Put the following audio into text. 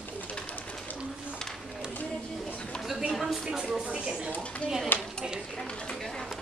Do the pink ones stick anymore? Yeah, they do.